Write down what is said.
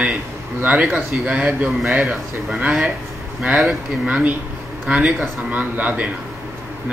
मुज़ारे का सीगा है जो मैर से बना है। मैर के मानी खाने का सामान ला देना।